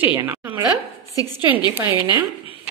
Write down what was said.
ചെയ്യണം. നമ്മൾ 625-നെ.